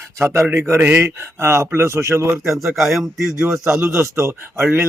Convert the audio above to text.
सातार्डेकर हे आपलं social work त्यांचं कायम 30 दिवस चालूच असतं. अडलेलं.